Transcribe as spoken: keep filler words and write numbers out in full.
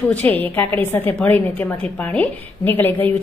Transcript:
છે એ કાકડી સાથે ભળીને તેમાંથી પાણી નીકળી ગયું.